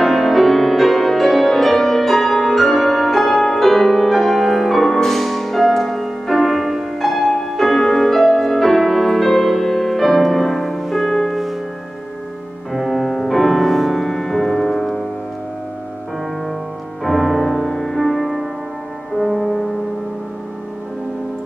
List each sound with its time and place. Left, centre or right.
0.0 s music: centre
12.7 s music: centre
17.0 s music: centre